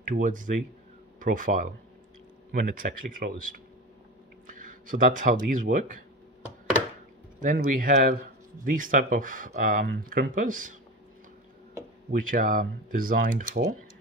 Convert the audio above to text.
Towards the profile when it's actually closed. So that's how these work. Then we have these type of crimpers, which are designed for